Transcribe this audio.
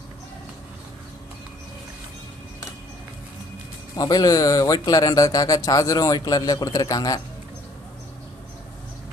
Mobile white கலருன்றதுக்காக சார்ஜரும் white கலர்லேயே கொடுத்துருக்காங்க.